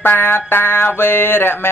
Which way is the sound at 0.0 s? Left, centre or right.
Left.